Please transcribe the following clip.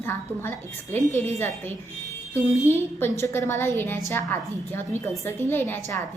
तुम्हाला एक्सप्लेन केली जाते. तुम्ही पंचकर्माला येण्याच्या आधी किंवा तुम्ही कन्सल्टिंगला येण्याच्या आधी.